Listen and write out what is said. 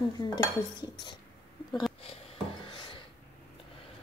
نضيفو الزيت.